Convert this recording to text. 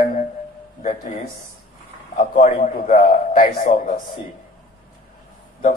That is according to the types of the seed. The